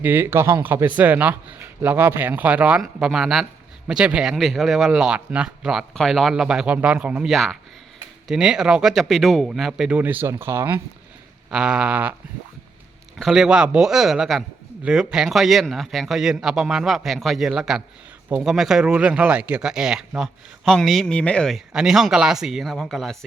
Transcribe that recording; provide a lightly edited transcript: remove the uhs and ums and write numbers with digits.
กี้ก็ห้องคอมเพรสเซอร์เนาะแล้วก็แผงคอยล์ร้อนประมาณนั้น ไม่ใช่แผงดิเขาเรียกว่าหลอดนะหลอดคอยล์ร้อนระบายความร้อนของน้ำยา ทีนี้เราก็จะไปดูนะครับไปดูในส่วนของ เขาเรียกว่า blower แล้วกัน หรือแผงคอยล์เย็นนะแผงคอยล์เย็นเอาประมาณว่าแผงคอยล์เย็นแล้วกัน ผมก็ไม่ค่อยรู้เรื่องเท่าไหร่เกี่ยวกับแอร์เนาะห้องนี้มีไหมเอ่ย อันนี้ห้องกะลาสีนะครับห้องกะลาสี